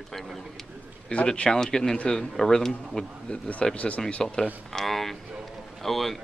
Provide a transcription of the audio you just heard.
Played really well. Is it a challenge getting into a rhythm with this type of system you saw today? I wouldn't.